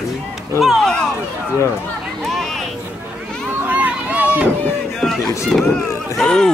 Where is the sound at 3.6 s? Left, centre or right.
Centre.